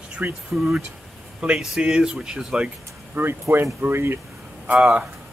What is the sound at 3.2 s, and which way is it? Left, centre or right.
Speech, right.